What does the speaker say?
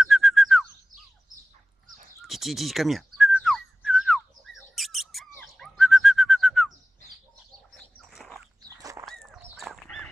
Иди, иди ко мне.